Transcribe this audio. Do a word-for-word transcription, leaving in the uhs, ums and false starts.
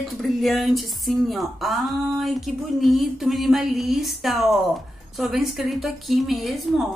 Brilhante, assim, ó. Ai, que bonito, minimalista, ó. Só vem escrito aqui mesmo, ó.